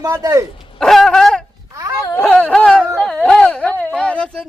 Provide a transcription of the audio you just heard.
માટે. પારસ.